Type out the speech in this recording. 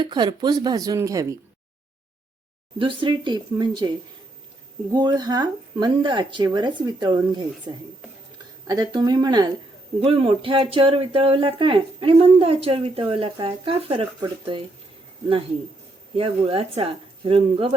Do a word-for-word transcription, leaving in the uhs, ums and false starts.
खरपूस भाजून घ्यावी. दुसरी टीप म्हणजे गूळ हा मंद आचेवरच वितळून घ्यायचा आहे. आता तुम्ही म्हणाल, गूळ मोठ्या आचेवर वितळवला काय आणि मंद आचेवर वितळवला काय, काय फरक पडतोय? नाही, या गुळाचा रंग.